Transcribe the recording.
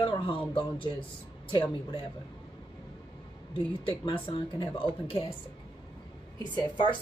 Funeral home gonna just tell me whatever. Do you think my son can have an open casket? He said, first